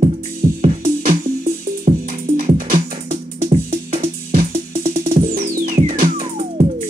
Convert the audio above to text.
(no speech)